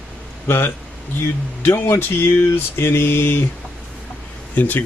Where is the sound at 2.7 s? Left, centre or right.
Left.